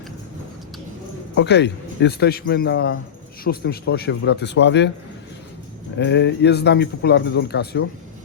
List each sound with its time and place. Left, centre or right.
1.4 s a man's voice: left
6.0 s a man's voice: left